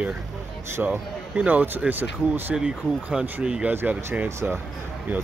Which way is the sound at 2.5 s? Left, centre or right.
Centre.